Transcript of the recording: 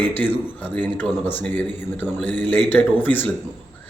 Wait ചെയ്തു. അത് കഴിഞ്ഞിട്ട് വന്ന ബസ്സിന് കയറി. എന്നിട്ട് നമ്മൾ ലേറ്റായിട്ട് ഓഫീസിലെത്തുന്നു.